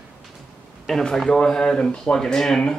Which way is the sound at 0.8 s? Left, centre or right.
Centre.